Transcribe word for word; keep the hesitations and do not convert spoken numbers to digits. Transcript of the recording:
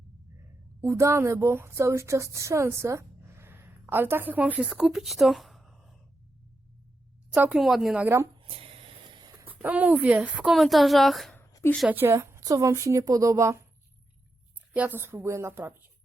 udane, bo cały czas trzęsę. Ale tak jak mam się skupić, to całkiem ładnie nagram. No mówię, w komentarzach piszecie, co wam się nie podoba. Ja to spróbuję naprawić.